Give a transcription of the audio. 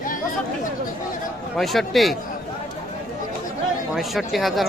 65, 65,000।